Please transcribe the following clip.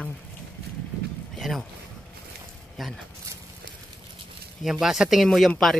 Ayan o. Yan. Yan ba? Sa tingin mo yan pare?